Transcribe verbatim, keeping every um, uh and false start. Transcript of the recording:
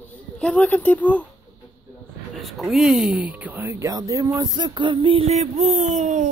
Regarde-moi comme t'es beau. Squeak, regardez-moi ça comme il est beau.